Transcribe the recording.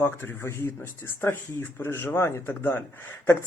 Факторів вагітності, страхів, переживань і так далі. Так.